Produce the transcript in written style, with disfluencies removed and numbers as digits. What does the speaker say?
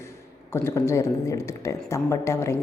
கொஞ்சம் கொஞ்சம் இருந்தது எடுத்துக்கிட்டேன். தம்பட்டை அவரைங்க.